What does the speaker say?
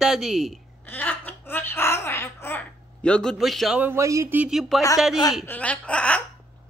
Daddy? You're good for shower. Why you did you bite Daddy?